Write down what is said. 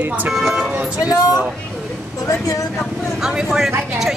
Typical traditional. I'm recording a picture.